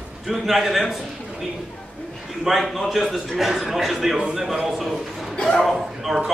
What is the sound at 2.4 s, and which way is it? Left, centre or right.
A man's voice, centre.